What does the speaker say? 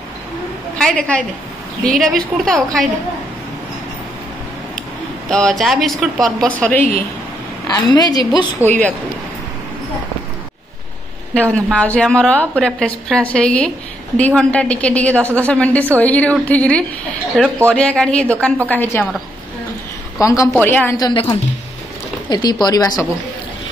ଖାଇଦେ, ଖାଇଦେ, 2ଟା ବିସ୍କୁଟ ତ ଆଉ ଖାଇଦେ। ତ ଚା ବିସ୍କୁଟ ପର୍ବ ସରେଇକି ଆମେ ଯିବୁ ଶୋଇବାକୁ। ଦେଖନ୍ତୁ, ମାଉସୀ ଆମର ପୁରା ଫ୍ରେଶ୍ ଫ୍ରେଶ୍ ହେଇକି 2 ଘଣ୍ଟା ଟିକେ ଟିକେ 10 10 ମିନିଟ୍ ଶୋଇକିରି ଉଠିକିରି ସେଠୁ ପରିବା କାଢ଼ିକି ଦୋକାନ ପକା ହେଇଛି ଆମର। କ'ଣ କ'ଣ ପରିବା ଆଣିଛନ୍ତି ଦେଖନ୍ତୁ, ଏତିକି ପରିବା ସବୁ।